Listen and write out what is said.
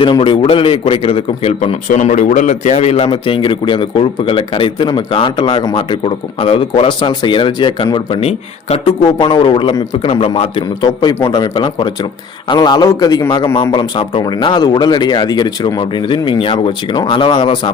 இது நம்மளுடைய உடல் எடையை குறைக்கிறதுக்கும் ஹெல்ப் பண்ணும். ஸோ நம்மளுடைய உடலில் தேவையில்லாமல் தேங்கியிருக்கக்கூடிய அந்த கொழுப்புகளை கரைத்து நமக்கு ஆற்றலாக மாற்றி கொடுக்கும். அதாவது கொலஸ்ட்ரால்ஸை எனர்ஜியாக கன்வெர்ட் பண்ணி கட்டுக்கோப்பான ஒரு உடலமைப்புக்கு நம்மளை மாற்றிடும். தொப்பை போன்ற அமைப்பெல்லாம் குறைச்சிரும். அதனால் அளவுக்கு அதிகமாக மாம்பழம் சாப்பிட்டோம் அப்படின்னா அது உடல் எடையை அதிகரிச்சிரும் அப்படின்றது நீங்கள் ஞாபகம் வச்சுக்கணும். அளவாக தான்.